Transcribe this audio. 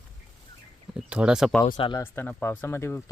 थोडासा पाऊस आला असताना पावसामध्ये.